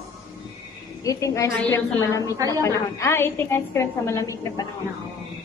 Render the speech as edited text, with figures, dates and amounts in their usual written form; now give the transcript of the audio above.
Eating ice cream sa malamig na panahon. Ah, eating ice cream sa malamig na panahon. Oo.